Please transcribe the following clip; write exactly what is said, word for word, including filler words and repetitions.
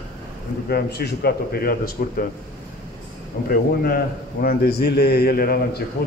Pentru că am și jucat o perioadă scurtă împreună, un an de zile, el era la început.